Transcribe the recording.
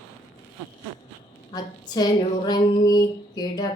അച്ഛനുറങ്ങിക്കിട.